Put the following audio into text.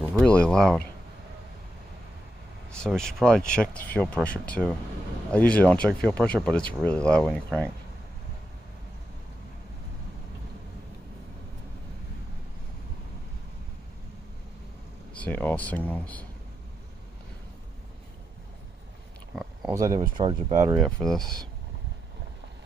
Really loud. So we should probably check the fuel pressure too. I usually don't check fuel pressure, but it's really loud when you crank. See all signals. All I did was charge the battery up for this.